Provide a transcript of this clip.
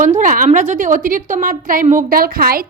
বন্ধুরা, আমরা যদি অতিরিক্ত মাত্রায় মুগ ডাল খাই